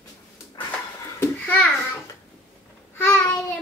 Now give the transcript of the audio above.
Här. Här är.